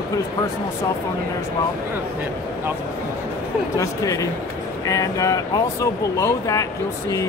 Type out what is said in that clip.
Put his personal cell phone in there as well. Yeah, just kidding. And also below that, you'll see